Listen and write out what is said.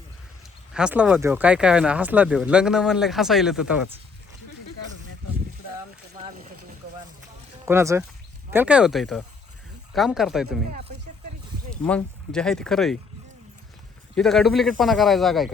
हसला बा देव, काय काय ना हसला देव. लग्न म्हणलं की हसायला तर तेव्हाच. कोणाचं त्याला काय होतं? इथं काम करताय तुम्ही, मग जे आहे ते खरं आहे. इथं काय डुप्लिकेटपणा करायचा जागा आहे का?